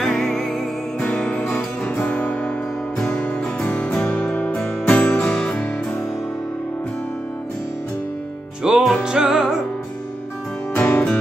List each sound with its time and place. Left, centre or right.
0.0 s music: centre
1.0 s guitar: centre
3.6 s music: left
8.6 s music: centre
10.7 s music: left